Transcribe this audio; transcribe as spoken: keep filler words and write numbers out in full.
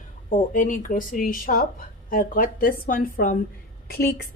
or any grocery shop. I got this one from Clicks.